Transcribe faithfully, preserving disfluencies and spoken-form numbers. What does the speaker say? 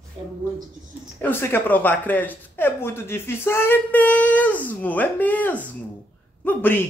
É muito difícil. Eu sei que aprovar crédito é muito difícil. Ah, é mesmo, é mesmo. Não brinca.